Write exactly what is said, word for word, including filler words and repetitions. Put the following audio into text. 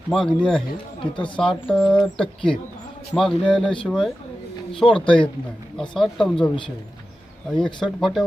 मागणी आहे तिथं साठ टक्के मागणी आल्याशिवाय सोडता येत नाही, असा अठ्ठावन्नचा विषय आहे. एकसष्ट फाट्यावर.